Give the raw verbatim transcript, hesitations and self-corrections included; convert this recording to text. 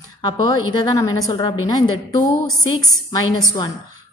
அப்போது இதை தான் நம்ம என்ன சொல்கிறோம் அப்படின்னா இந்த two six minus one.